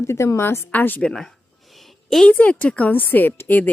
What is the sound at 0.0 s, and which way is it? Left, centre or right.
Speech, left.